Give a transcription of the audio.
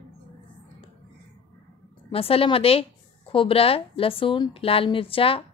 मसाल्यामध्ये खोबरं, लसूण, लाल मिरच्या.